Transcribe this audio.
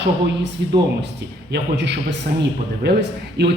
Вашої свідомості. Я хочу, щоб ви самі подивились і.